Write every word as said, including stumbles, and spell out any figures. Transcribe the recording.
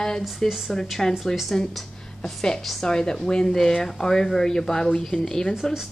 Adds this sort of translucent effect so that when they're over your Bible you can even sort of